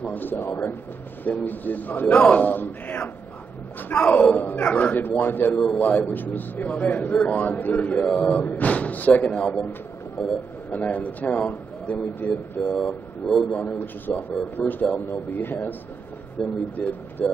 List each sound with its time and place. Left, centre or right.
0.0 s a man's voice: left
0.5 s speech: left
1.2 s a man's voice: left
10.2 s a man's voice: centre
10.7 s a man's voice: left
12.6 s speech: centre
13.6 s a man's voice: left
14.1 s speech: left
15.0 s a man's voice: left
16.4 s a man's voice: centre
16.8 s speech: left